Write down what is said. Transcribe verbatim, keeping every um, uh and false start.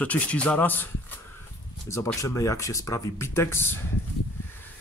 Przeczyści zaraz. Zobaczymy, jak się sprawi Bitex.